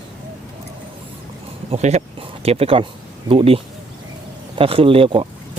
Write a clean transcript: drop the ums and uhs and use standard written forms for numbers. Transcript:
โอเคครับ เก็บไปก่อน ดูดี ถ้าขึ้นเร็วกว่า